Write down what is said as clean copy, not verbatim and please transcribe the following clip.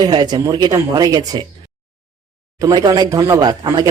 হয়েছে, মুরগিটা মরে গেছে। তোমাকে অনেক ধন্যবাদ আমাকে।